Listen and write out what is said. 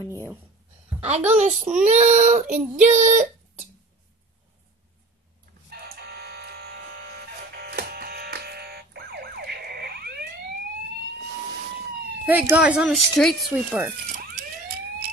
You. I'm gonna snow and do it. Hey guys, I'm a street sweeper.